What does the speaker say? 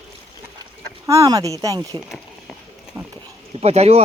ആ, മതി, thank you. Okay. ഇപ്പൊ തരുമോ?